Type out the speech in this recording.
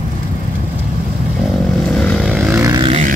(no speech)